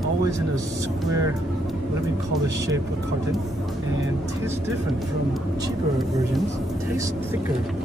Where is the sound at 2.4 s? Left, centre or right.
Centre.